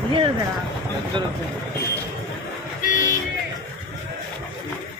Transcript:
లేదా?